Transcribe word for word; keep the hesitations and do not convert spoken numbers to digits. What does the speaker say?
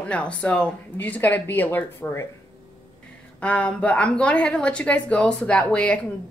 No, so you just gotta be alert for it. Um, but I'm going ahead and let you guys go so that way I can